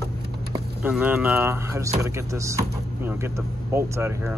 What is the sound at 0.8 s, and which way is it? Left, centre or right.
Speech, centre.